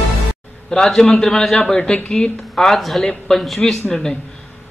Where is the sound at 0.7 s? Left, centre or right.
Centre.